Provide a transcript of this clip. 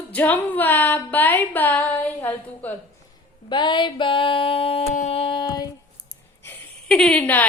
જમવા. Bye bye. હાલ તું કર બાય બાય. ના.